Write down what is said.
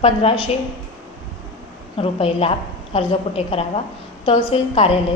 1500 रुपये लाभ. अर्ज कुठे करावा? तहसील कार्यालय.